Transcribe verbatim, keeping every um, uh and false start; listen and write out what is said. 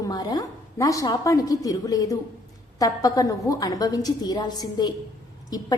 కుమారా, నా శాపానికి తిరుగులేదు. తప్పక నువ్వు అనుభవించి తీరాల్సిందే. ఇప్పటి.